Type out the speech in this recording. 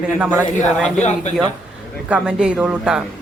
പിന്നെ നമ്മളെ ഗിവവേന്റെ video comment ചെയ്തോളൂ കേട്ടോ.